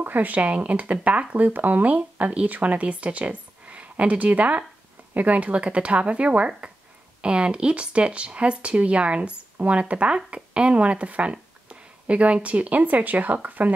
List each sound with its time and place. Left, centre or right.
0.0 s speech: right